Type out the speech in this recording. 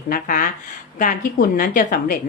นะคะ การที่คุณนั้นจะสำเร็จ